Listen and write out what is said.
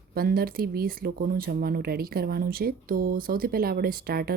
15થી 20 લોકોનું જમવાનું રેડી કરવાનું છે. તો સૌથી પહેલાં આપણે સ્ટાર્ટર.